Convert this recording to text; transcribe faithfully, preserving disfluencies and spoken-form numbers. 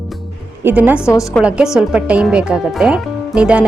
ಇದನ್ನು ಸೋಸ್ಕೊಳ್ಳೋಕ್ಕೆ ಸ್ವಲ್ಪ ಟೈಮ್ ಬೇಕಾಗುತ್ತೆ, ನಿಧಾನ.